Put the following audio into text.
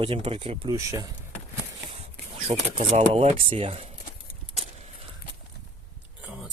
Потім прикріплю ще, що показала Лексія.